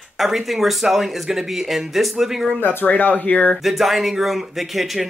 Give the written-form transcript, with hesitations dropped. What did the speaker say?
Everything we're selling is going to be in this living room that's right out here, the dining room, the kitchen,